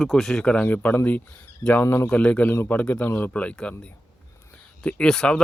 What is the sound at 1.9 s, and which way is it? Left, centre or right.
Speech, left.